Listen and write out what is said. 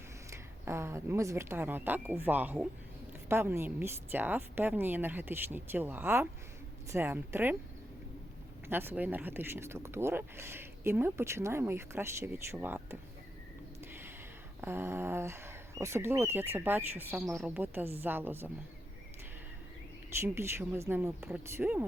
Ми звертаємо так увагу в певні місця, в певні енергетичні тіла, центри, на свої енергетичні структури, і ми починаємо їх краще відчувати. Особливо от я це бачу саме робота з залозами. Чим більше ми з ними працюємо,